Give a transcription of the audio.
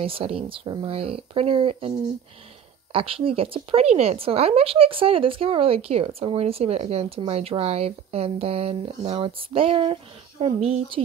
Settings for my printer and actually get to printing it. So I'm actually excited. This came out really cute. So I'm going to save it again to my drive, and then now it's there for me to